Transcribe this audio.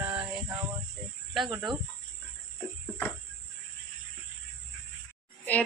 रहा है हवा से ना गुड्डू।